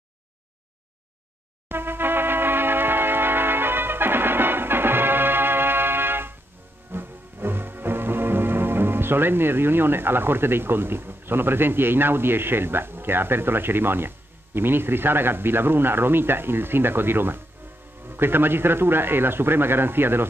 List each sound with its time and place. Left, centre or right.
1.7 s music: right
18.0 s a man's voice: right